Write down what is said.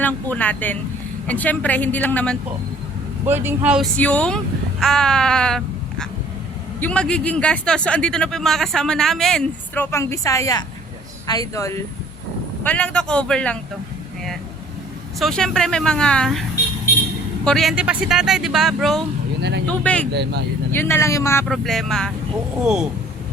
Lang po natin. And syempre, hindi lang naman po boarding house yung magiging gastos. So, andito na po yung mga kasama namin. Tropang Bisaya. Yes. Idol. Pan lang to, cover lang to. Ayan. So, syempre, may mga kuryente pa si tatay, di ba, bro? Yun na lang yung Tubig. problema. Yun na lang. Yun na lang yung mga problema. Oo.